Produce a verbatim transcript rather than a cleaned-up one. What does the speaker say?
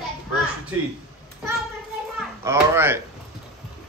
Brush your teeth. All right.